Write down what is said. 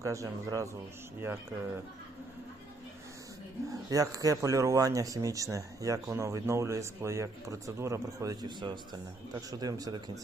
Покажемо зразу ж, яке полірування хімічне, як воно відновлює скло, як процедура проходить і все остальне. Так що дивимося до кінця.